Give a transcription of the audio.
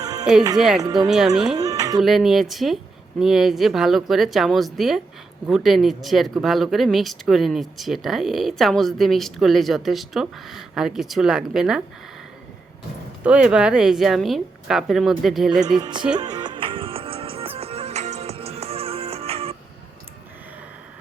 এই যে একদমই আমি তুলে নিয়েছি, নিয়ে এই যে ভালো করে চামচ দিয়ে ঘুটে নিচ্ছি আর কি, ভালো করে মিক্সড করে নিচ্ছি। এটা এই চামচ দিয়ে মিক্সড করলে যথেষ্ট, আর কিছু লাগবে না। তো এবার এই যে আমি কাপের মধ্যে ঢেলে দিচ্ছি।